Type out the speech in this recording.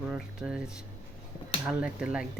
ভালো একটা লাইক।